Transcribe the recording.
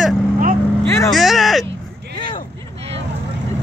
Get him! Get it! Get him!